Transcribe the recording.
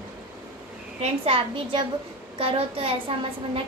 Friends, आप भी जब करो तो ऐसा मत समझना।